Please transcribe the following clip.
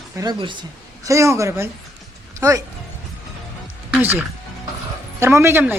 બરાબર છે. સહી શું કરે ભાઈ? હોય શું છે? તાર મમ્મી કેમ નહીં?